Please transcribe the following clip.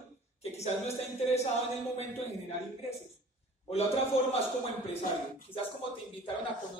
que quizás no está interesado en el momento en generar ingresos. O la otra forma es como empresario. Quizás como te invitaron a conocer